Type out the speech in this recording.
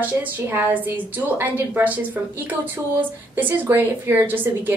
She has these dual-ended brushes from EcoTools. This is great if you're just a beginner.